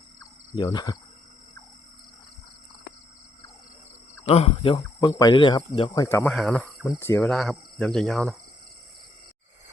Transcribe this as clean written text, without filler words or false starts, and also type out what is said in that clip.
เดี๋ยวนะ เอ้าเดี๋ยวเบิ่งไปเรื่อยๆครับ เดี๋ยวค่อยกลับมาหาเนาะ มันเสียเวลาครับ เดี๋ยวมันจะยาวเนาะ